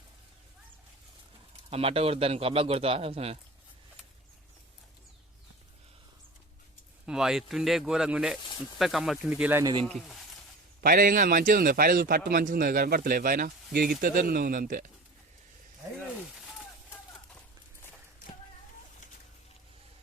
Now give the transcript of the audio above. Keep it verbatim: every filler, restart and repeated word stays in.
ఆ మట్ట కొడతా, దానికి అబ్బాయి కొడతావా? వా ఎట్టుండే ఘోరంగా ఉండే, అంత కమ్మల కిందికి ఇలా అయినాయి దీనికి. పైన ఏం కాదు, మంచిగా ఉంది. పైన చూడు, పట్టు మంచిగా ఉంది, కనపడతలే పైన. గిత్త ఉంది అంతే.